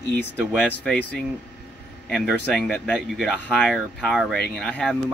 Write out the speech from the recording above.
East to west facing, and they're saying that you get a higher power rating. And I have moved